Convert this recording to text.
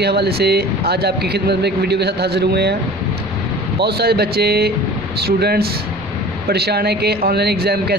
के हवाले से आज आपकी खिदमत में एक वीडियो के साथ हाज़िर हुए हैं। बहुत सारे बच्चे स्टूडेंट्स परेशान हैं कि ऑनलाइन एग्ज़ाम कैसे।